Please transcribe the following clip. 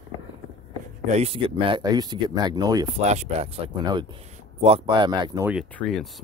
Yeah, I used to get magnolia flashbacks, like when I would walk by a magnolia tree and